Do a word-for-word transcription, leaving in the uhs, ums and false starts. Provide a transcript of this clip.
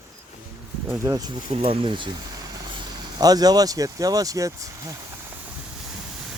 Önceden çubuk kullandığım için. Az yavaş git, yavaş git. Heh.